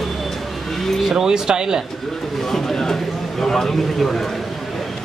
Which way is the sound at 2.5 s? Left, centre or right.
Centre.